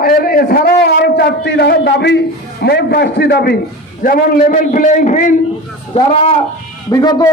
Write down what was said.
এছাড়াও আরো 4টি দাবি, মোট 5টি দাবি, যেমন level playing field, যারা বিগত